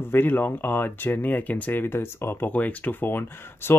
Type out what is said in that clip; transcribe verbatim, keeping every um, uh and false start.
Very long uh, journey, I can say, with this uh, Poco X two phone. So.